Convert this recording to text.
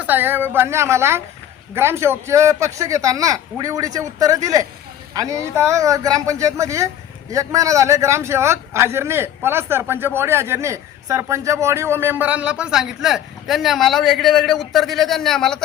साहेबांनी आम्हाला ग्रामसेवकचे पक्ष घेताना उडी उडीचे उत्तरं दिले आणि इथं ग्रामपंचायतमध्ये एक महिना झाले ग्रामसेवक हाजीर नाही, प्लस सरपंच बॉडी हाजीर नाही. सरपंच बॉडी व मेंबरांना पण सांगितलं, त्यांनी आम्हाला वेगळे वेगळे उत्तर दिले. त्यांनी आम्हाला.